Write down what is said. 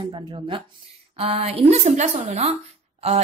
பண்றவங்க. இன்னும் சிம்பிளா சொல்லணும்னா,